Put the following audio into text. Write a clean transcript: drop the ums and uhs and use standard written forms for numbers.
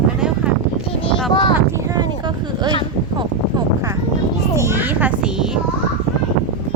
เร็วๆค่ะ ทีนี้ ต่อ ก็ คำที่ห้านี่ก็คือ เอ้ยหกหกค่ะ สีค่ะสี